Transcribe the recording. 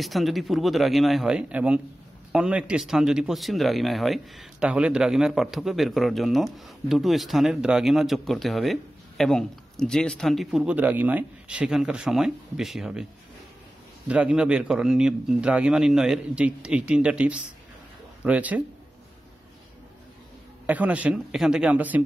স্থান যদি পূর্ব দ্রাঘিমায় হয় এবং অন্য একটি স্থান যদি পশ্চিম দ্রাঘিমায় হয়, তাহলে দ্রাঘিমার পার্থক্য বের করার জন্য দুটো স্থানের দ্রাঘিমা যোগ করতে হবে এবং যে স্থানটি পূর্ব দ্রাঘিমায় সেখানকার সময় বেশি হবে। দ্রাঘিমা বের করার দ্রাঘিমা নির্ণয়ের যে এই তিনটা টিপস রয়েছে। এখন আসেন এখান থেকে আমরা।